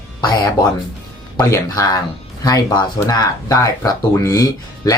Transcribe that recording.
แปบอลเปลี่ยนทางให้บาร์เซโลนาได้ประตูนี้และ